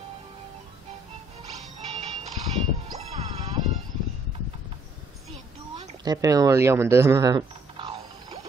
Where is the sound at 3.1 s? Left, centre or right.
Right.